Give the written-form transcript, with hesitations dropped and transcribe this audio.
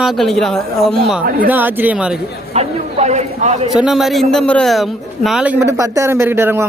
ஆட்கள் நிற்கிறாங்க. ஆமாம், இதுதான் ஆச்சரியமாக இருக்குது. சொன்ன மாதிரி இந்த முறை நாளைக்கு மட்டும் 10,000 பேர்கிட்ட இறங்குவாங்க.